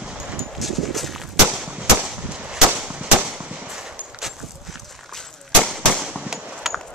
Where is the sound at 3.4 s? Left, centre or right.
Right.